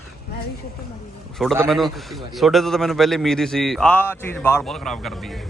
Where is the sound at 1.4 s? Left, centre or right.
Centre.